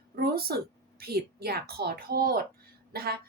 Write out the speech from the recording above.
รู้สึกผิดอยากขอโทษนะคะ